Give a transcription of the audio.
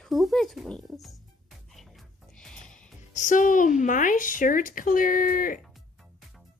Who wears wings? So my shirt color.